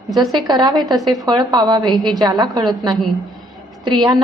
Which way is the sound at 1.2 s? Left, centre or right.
Centre.